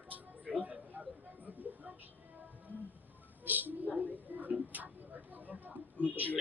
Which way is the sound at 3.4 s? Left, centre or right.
Right.